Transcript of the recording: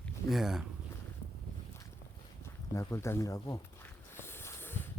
예. 납골당이라고.